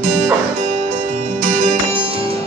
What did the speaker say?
(no speech)